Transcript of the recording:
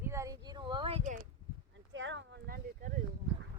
દિવાળી જીરું વવાઈ જાય અને ત્યારે નંડી કરવી.